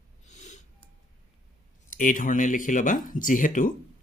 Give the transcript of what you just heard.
এই ধৰণে লিখি ল'বা, যিহেতু।